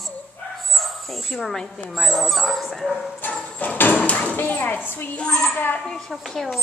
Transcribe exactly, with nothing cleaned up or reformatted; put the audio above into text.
He reminds me of my little dachshund. Bad, sweetie, you want to eat that? You're so cute.